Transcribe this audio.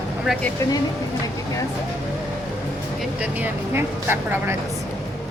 আমরা কেকটা নিয়ে নিই, এখানে কেক আছে, কেকটা নিয়ে নিই, হ্যাঁ, তারপর আবার আইতাছি।